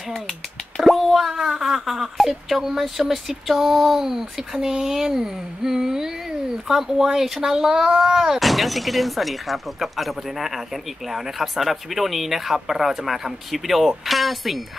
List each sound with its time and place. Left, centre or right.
0.8 s speech: centre
8.4 s speech: centre